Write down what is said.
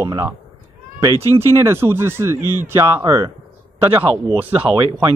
我们了。北京今天的数字是1加2。大家好，我是郝威，欢迎。